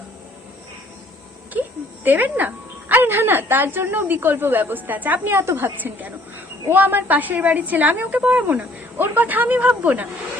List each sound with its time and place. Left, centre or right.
2.0 s a woman's voice: right